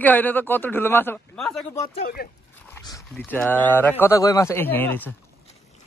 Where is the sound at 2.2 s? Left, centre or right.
Left.